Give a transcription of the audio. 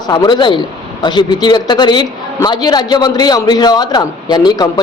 सामोरे जाईल, अशी भीती व्यक्त करीत माजी राज्यमंत्री अमरीशराव आत्राम यांनी कंपनी.